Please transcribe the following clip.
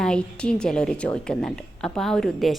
നൈറ്റിയും ചിലർ ചോദിക്കുന്നുണ്ട്. അപ്പോൾ ആ ഒരു ഉദ്ദേശം.